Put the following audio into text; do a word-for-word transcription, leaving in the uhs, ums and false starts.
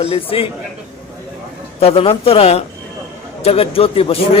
ಸಲ್ಲಿಸಿ, ತದನಂತರ ಜಗಜ್ಯೋತಿ ಬಸವೇ.